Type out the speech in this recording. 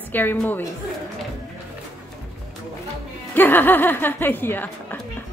Scary movies. Yeah.